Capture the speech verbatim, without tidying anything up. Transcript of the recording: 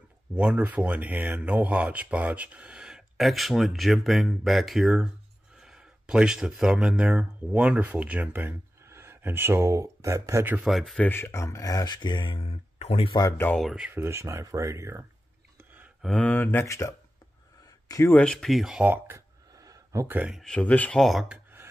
Wonderful in hand, no hot spots. Excellent jimping back here. Place the thumb in there. Wonderful jimping. And so that Petrified Fish, I'm asking twenty-five dollars for this knife right here. Uh, next up, Q S P Hawk. Okay, so this Hawk,